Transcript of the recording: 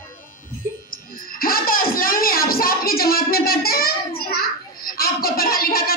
हाँ तो असलम में आप 7वीं जमात में पढ़ते हैं? जी हाँ। आपको पढ़ा लिखा कर।